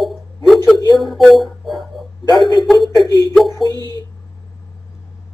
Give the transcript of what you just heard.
mucho tiempo darme cuenta que yo fui.